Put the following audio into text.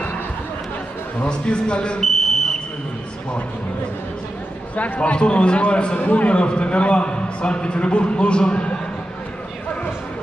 Броски с колен не оцениваются. Схватка. Повторно вызывается Гумеров Тамерлан, Санкт-Петербург, нужен.